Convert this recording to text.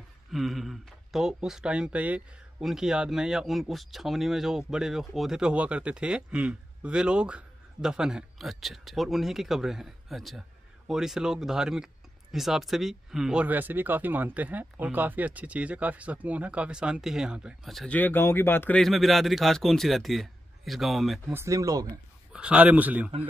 तो उस टाइम पे ये उनकी याद में या उन उस छावनी में जो बड़े ओहदे पे हुआ करते थे वे लोग दफन हैं। अच्छा अच्छा। और उन्हीं की कब्रें हैं। अच्छा। और इसे लोग धार्मिक हिसाब से भी और वैसे भी काफ़ी मानते हैं और काफ़ी अच्छी चीज़ है, काफ़ी सुकून है, काफ़ी शांति है यहाँ पे। अच्छा, जो ये गांव की बात करें, इसमें बिरादरी खास कौन सी रहती है इस गांव में? मुस्लिम लोग हैं, सारे मुस्लिम।